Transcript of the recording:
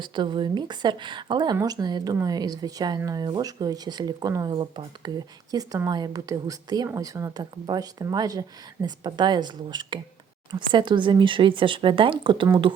Використовую міксер, але можна, я думаю, і звичайною ложкою чи силіконовою лопаткою. Тісто має бути густим, ось воно так, бачите, майже не спадає з ложки. Все тут замішується швиденько, тому.